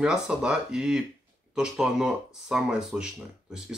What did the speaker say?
Мясо, да, и то, что оно самое сочное. То есть из